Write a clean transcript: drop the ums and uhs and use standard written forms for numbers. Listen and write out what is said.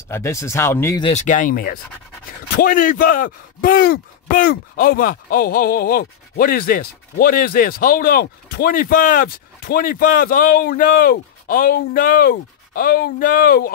This is how new this game is. 25! Boom! Boom! Oh my, oh, oh, oh, oh. What is this? What is this? Hold on. 25s! 25s! Oh no! Oh no! Oh no!